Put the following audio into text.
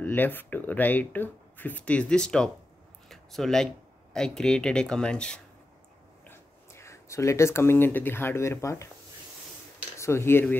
Left, right, fifth is the stop. So like I created a commands. So let us coming into the hardware part. So here we